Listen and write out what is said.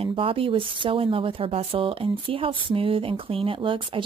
And Bobby was so in love with her bustle, and see how smooth and clean it looks. I